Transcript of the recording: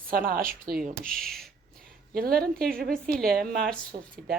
Sana aşk duyuyormuş. Yılların tecrübesiyle Mert Sulti'den.